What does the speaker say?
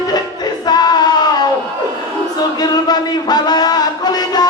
দেখতে চাও, চোখের পানি ফালায়া কলিজা।